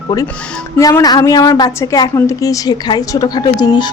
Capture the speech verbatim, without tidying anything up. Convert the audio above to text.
করি। যেমন আমি আমার বাচ্চাকে এখন থেকেই শেখাই ছোটোখাটো জিনিস।